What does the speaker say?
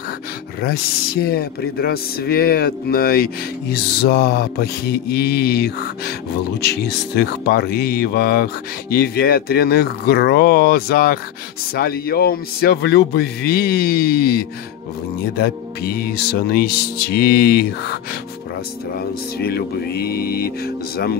Росе предрассветной и запахи их в лучистых порывах и ветреных грозах сольемся в любви, в недописанный стих, в пространстве любви.